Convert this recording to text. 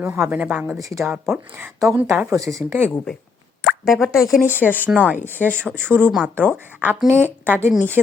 হবে না বাংলাদেশে যাওয়ার পর, তখন তারা প্রসেসিংটা এগুবে। ব্যাপারটা এখানেই শেষ নয়, শেষ শুরু মাত্র। আপনি তাদের নিষেধ।